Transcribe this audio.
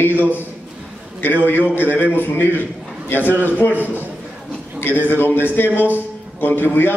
Unidos, creo yo que debemos unir y hacer esfuerzos, que desde donde estemos contribuyamos.